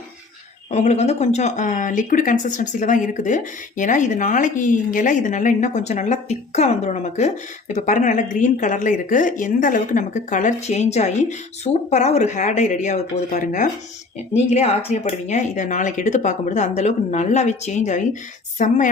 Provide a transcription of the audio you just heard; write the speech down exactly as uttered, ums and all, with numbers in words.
உங்களுக்கு வந்து கொஞ்சம் லிக்விட் கன்சிஸ்டன்சியில் தான் இருக்குது. ஏன்னா இது நாளைக்கு இங்கெல்லாம் இது நல்லா இன்னும் கொஞ்சம் நல்லா திக்காக வந்துடும் நமக்கு. இப்போ பாருங்கள், நல்லா க்ரீன் கலரில் இருக்குது. எந்த அளவுக்கு நமக்கு கலர் சேஞ்ச் ஆகி சூப்பராக ஒரு hair dye ready ஆக போகுது பாருங்கள். நீங்களே ஆச்சரியப்படுவீங்க. இதை நாளைக்கு எடுத்து பார்க்கும்பொழுது அந்தளவுக்கு நல்லாவே சேஞ்ச் ஆகி செம்மையாக.